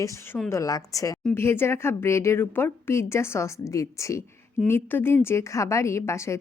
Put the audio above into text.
বেশ সুন্দর লাগছে। ভেজে রাখা ব্রেডের উপর পিৎজা সস দিচ্ছি। নিত্যদিন যে খাবারই বাসায়।